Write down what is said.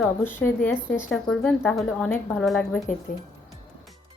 অবশ্যই দেওয়ার চেষ্টা করবেন, তাহলে অনেক ভালো লাগবে খেতে।